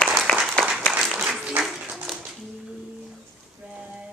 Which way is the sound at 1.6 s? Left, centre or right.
Centre.